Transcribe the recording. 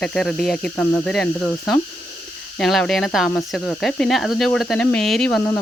ഒക്കെ റെഡിയാക്കി തന്നത്. 2 ദിവസം ഞങ്ങൾ അവിടെയാണ് താമസിച്ചതുമൊക്കെ. പിന്നെ അതിന്റെ കൂടെ തന്നെ മേരി വന്ന്.